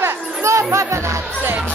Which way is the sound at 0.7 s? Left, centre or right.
Right.